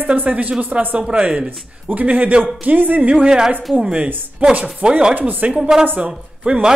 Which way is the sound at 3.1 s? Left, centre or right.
Right.